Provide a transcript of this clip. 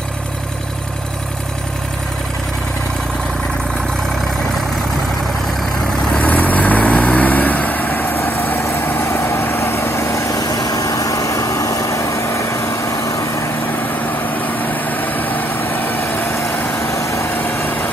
(no speech)